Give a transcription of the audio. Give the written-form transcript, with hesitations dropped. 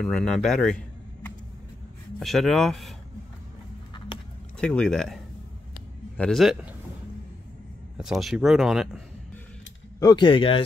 Been running on battery. I shut it off. Take a look at that. That is it. That's all she wrote on it. Okay guys.